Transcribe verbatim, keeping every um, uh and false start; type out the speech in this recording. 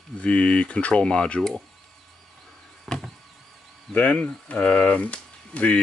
the control module. Then um, the